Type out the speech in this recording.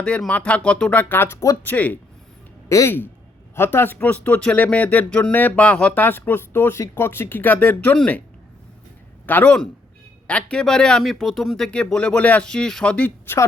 তাদের মাথা কতটা কাজ করছে এই হতাশগ্রস্ত ছেলে মেয়েদের জন্যে বা হতাশগ্রস্ত শিক্ষক শিক্ষিকাদের জন্যে। কারণ একেবারে আমি প্রথম থেকে বলে বলে আসছি, সদিচ্ছা।